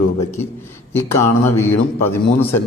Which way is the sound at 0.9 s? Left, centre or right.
Centre.